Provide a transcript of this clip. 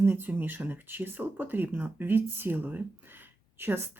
Різницю мішаних чисел потрібно від цілої частини.